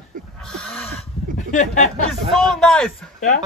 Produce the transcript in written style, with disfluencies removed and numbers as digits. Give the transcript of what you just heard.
It's so nice. Yeah?